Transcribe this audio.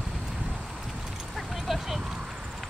Prickly bushes.